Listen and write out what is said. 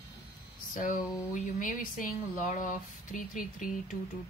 So you may be seeing a lot of 333, 222.